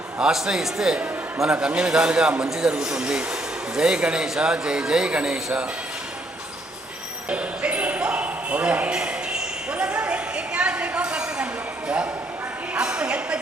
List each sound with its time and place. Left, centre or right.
0.2 s speech: centre
7.3 s basketball bounce: centre
8.9 s a sound: centre